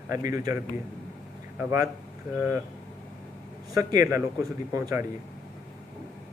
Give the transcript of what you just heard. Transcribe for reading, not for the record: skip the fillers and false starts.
આ બીડું ઝડપીએ, આ વાત શક્ય એટલા લોકો સુધી પહોંચાડીએ.